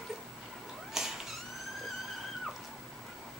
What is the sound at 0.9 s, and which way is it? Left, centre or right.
Cat, centre.